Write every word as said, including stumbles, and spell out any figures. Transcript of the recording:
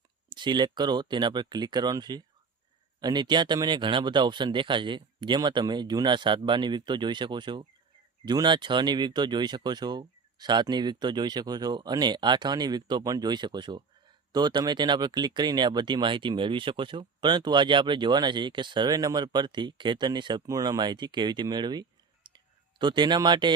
Select કરો તેના પર ક્લિક કરવાનું છે અને ત્યાં તમને ઘણા બધા ઓપ્શન દેખાશે, જેમાં તમે જૂના સાત બારની વિગતો જોઈ શકો છો, જૂના છની વિગતો જોઈ શકો છો, સાતની વિગતો જોઈ શકો છો અને આઠની વિગતો પણ જોઈ શકો છો. તો તમે તેના પર ક્લિક કરીને આ બધી માહિતી મેળવી શકો છો. પરંતુ આજે આપણે જોવાના છે કે સર્વે નંબર પરથી ખેતરની સંપૂર્ણ માહિતી કેવી રીતે મેળવવી. તો તેના માટે